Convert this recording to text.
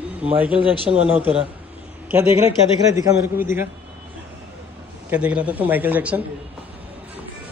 Michael Jackson बना तेरा। क्या देख रहा है, क्या देख रहा है? दिखा मेरे को भी दिखा। क्या देख रहा था तू? Michael Jackson.